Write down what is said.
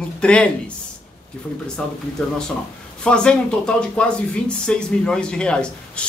No Tréllez, que foi emprestado para o Internacional, fazendo um total de quase 26 milhões de reais.